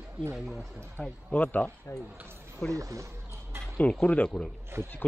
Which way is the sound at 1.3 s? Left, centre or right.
Left.